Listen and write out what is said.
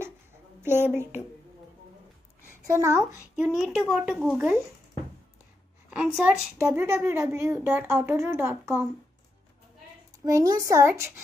Playable 2. So now you need to go to Google and search www.autodraw.com. When you search,